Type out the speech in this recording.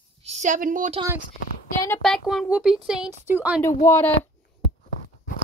7 more times, then the background will be changed to underwater.